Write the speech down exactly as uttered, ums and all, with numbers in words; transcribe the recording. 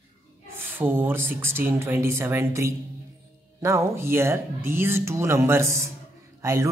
four, sixteen, twenty-seven, three. Now here these two numbers I'll do.